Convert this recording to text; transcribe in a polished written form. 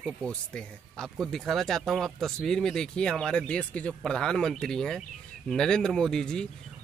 को पोसते हैं। आपको दिखाना चाहता हूँ, आप तस्वीर में देखिए, हमारे देश के जो प्रधानमंत्री हैं नरेंद्र मोदी जी,